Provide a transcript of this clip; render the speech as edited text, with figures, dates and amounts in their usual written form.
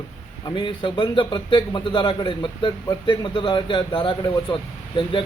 आमी सबंद प्रत्येक मतदारा कडेन, प्रत्येक मतदाराच्या दारा कडेन वचोन तेंच्या.